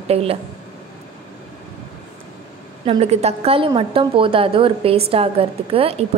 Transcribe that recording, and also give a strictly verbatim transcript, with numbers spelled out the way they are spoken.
முட்டையில். நம்மளுக்கு தக்காளி மட்டும் போதாது ஒரு பேஸ்ட் ஆகிறதுக்கு. இப்போ.